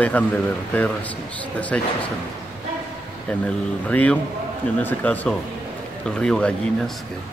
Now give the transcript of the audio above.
Dejan de verter sus desechos en el río, en este caso el río Gallinas, que